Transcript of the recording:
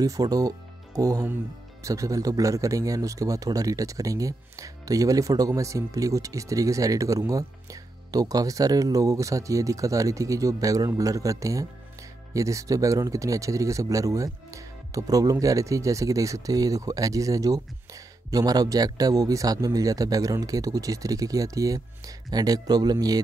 पूरी फ़ोटो को हम सबसे पहले तो ब्लर करेंगे एंड उसके बाद थोड़ा रीटच करेंगे। तो ये वाली फ़ोटो को मैं सिंपली कुछ इस तरीके से एडिट करूँगा। तो काफ़ी सारे लोगों के साथ ये दिक्कत आ रही थी कि जो बैकग्राउंड ब्लर करते हैं, ये देख सकते हो बैकग्राउंड कितनी अच्छे तरीके से ब्लर हुआ है। तो प्रॉब्लम क्या आ रही थी, जैसे कि देख सकते हो ये देखो एजिस है, जो हमारा ऑब्जेक्ट है वो भी साथ में मिल जाता है बैकग्राउंड के, तो कुछ इस तरीके की आती है। एंड एक प्रॉब्लम ये।